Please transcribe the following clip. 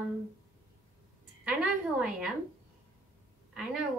I know who I am. I know